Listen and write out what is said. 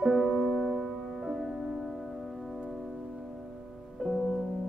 (no speech)